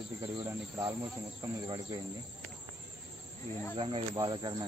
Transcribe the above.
ఇక్కడ చూడండి, ఇక్కడ ఆల్మోస్ట్ మొత్తం ఇది పడిపోయింది. ఇది నిజంగా ఇది బాధాకరమైన.